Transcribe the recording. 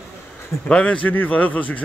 Wij wensen je in ieder geval heel veel succes.